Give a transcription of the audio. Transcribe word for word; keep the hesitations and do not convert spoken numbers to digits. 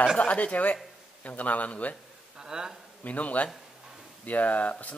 Enggak, ada cewek yang kenalan gue. Ah. Minum kan? Dia pesen.